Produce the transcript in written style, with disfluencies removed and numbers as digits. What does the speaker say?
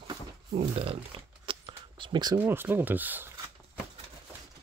Look at that. This makes it worse. Look at this.